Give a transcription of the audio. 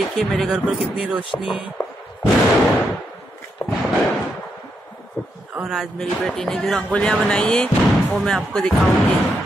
देखिए मेरे घर पर कितनी रोशनी है। और आज मेरी बेटी ने जो रंगोलियां बनाई है वो मैं आपको दिखाऊंगी।